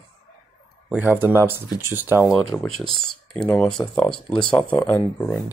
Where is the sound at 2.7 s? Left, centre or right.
Right.